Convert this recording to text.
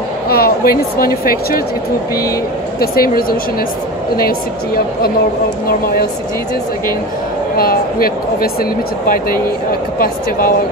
When it's manufactured, it will be the same resolution as an LCD, a normal LCD is. Again, we are obviously limited by the capacity of our